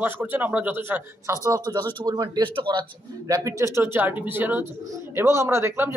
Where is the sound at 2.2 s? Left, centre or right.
Right.